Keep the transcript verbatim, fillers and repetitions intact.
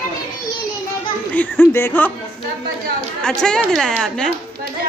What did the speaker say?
देखो, अच्छा क्या दिलाया आपने।